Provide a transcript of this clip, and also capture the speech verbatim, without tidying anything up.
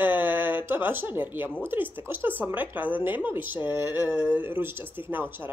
E, to je vaša energija, mudri ste. Ko što sam rekla, da nema više e, ružičastih naočara.